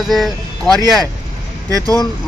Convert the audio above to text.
जे क्वारी आहे तेथून.